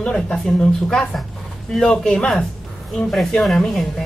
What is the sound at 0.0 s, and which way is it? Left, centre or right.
Speech, centre.